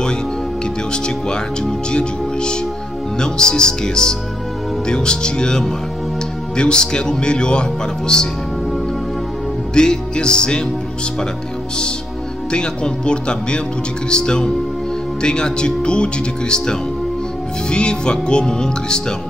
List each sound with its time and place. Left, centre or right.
0.9 s speech: centre
9.8 s speech: centre
12.4 s speech: centre